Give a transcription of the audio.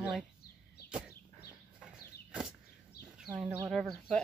Like trying to whatever. But.